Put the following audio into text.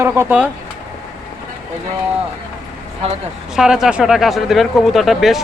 কত? 450 টাকা আসলে দেবেন। কবুতরটা বেশ।